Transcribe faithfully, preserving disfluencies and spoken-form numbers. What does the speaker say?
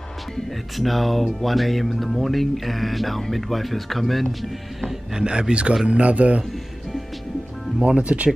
It's now one A M in the morning and our midwife has come in and Abby's got another monitor check.